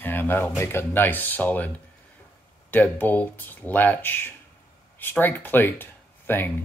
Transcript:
And that'll make a nice solid deadbolt latch strike plate thing.